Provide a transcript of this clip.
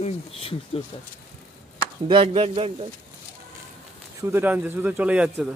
দেখ দেখ দেখ দেখ, সুতো টানছে, সুতো চলে যাচ্ছে তো।